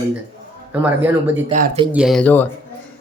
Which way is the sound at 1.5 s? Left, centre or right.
Right.